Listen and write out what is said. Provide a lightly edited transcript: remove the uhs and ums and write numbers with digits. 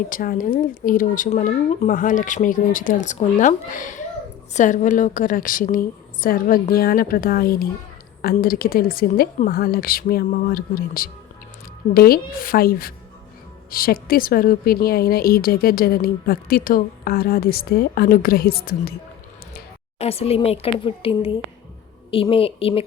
Channel. ఈరోజు మనం మహాలక్ష్మి గురించి తెలుసుకుందాం. సర్వలోక రక్షిణి, సర్వజ్ఞాన ప్రదాయిని, అందరికీ తెలిసిందే మహాలక్ష్మి అమ్మవారి గురించి. డే 5. శక్తి స్వరూపిణి అయిన ఈ జగజ్జనని భక్తితో ఆరాధిస్తే అనుగ్రహిస్తుంది. అసలు ఈమె ఎక్కడ పుట్టింది? ఈమె